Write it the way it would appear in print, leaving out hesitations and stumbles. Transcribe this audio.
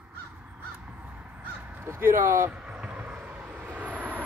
Let's get.